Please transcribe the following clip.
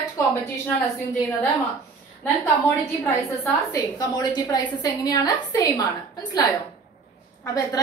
Competition ആണ് assume ചെയ്യുന്നത്. Then commodity prices are same. Commodity prices എങ്ങനെയാണ്? സെയിം ആണ്. മനസ്സിലായോ? അപ്പൊ എത്ര